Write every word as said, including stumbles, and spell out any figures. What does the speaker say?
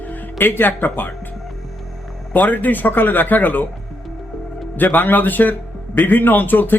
এইটা একটা পার্ট। পরের দিন সকালে দেখা গেল যে বাংলাদেশের বিভিন্ন অঞ্চল থেকে।